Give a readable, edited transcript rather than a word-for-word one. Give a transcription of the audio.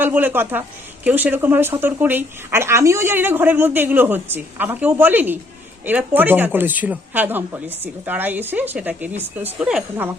বলে কথা, কেউ সেরকমভাবে সতর্ক নেই। আর আমিও জানি না ঘরের মধ্যে এগুলো হচ্ছে, আমাকেও বলেনি। এবার পরে দমকল এসেছিল? হ্যাঁ, দমকল এসেছিল। তারা এসে সেটাকে ডিসকাস করে এখন আমাকে।